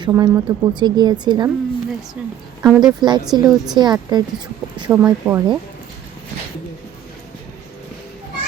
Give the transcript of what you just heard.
সময় মতো পৌঁছে গিয়েছিলাম। আমাদের ফ্লাইট ছিল হচ্ছে 8টার কিছু সময় পরে।